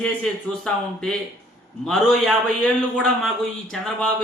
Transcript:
చేసి చూస్తూ ఉంటే మరో 50 ఏళ్ళు కూడా మాకు ఈ చంద్రబాబు.